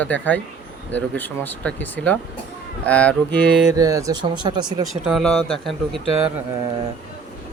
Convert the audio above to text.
দেখাই যে রোগীর সমস্যাটা কী ছিল। রোগীর যে সমস্যাটা ছিল সেটা হলো, দেখেন রোগীটার।